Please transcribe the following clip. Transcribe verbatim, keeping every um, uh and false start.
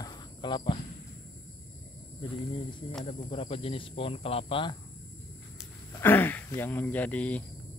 Kelapa. Jadi ini di sini ada beberapa jenis pohon kelapa yang menjadi.